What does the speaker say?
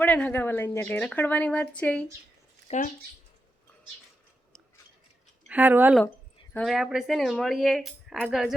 પડે ને હગાવાલા અહીંયા કઈ રખડવાની વાત છે ઈ કા? સારું હાલો, હવે આપણે છે ને મળીએ આગળ. જો.